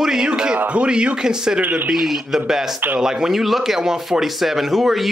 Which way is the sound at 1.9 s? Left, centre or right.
Centre.